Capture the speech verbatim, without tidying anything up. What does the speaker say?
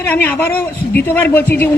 আমি আবারও দ্বিতীয়বার বলছি যে।